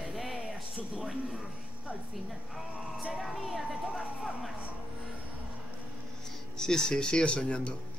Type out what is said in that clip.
Seré a su dueño. Al final. Será mía de todas formas. Sí, sigue soñando.